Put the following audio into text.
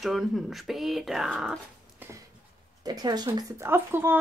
Stunden später. Der Kleiderschrank ist jetzt aufgeräumt.